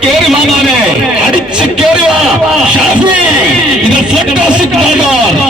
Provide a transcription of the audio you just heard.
കേറി വാ മോനെ, അടിച്ച് കേറി വാ ഷാഫി. ഇത് ഫാന്റാസ്റ്റിക്.